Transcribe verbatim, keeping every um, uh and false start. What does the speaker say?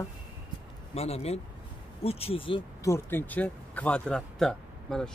Mana men uch yuz to'rtinchi kvadratda mana.